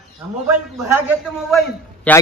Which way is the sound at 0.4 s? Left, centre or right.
Centre.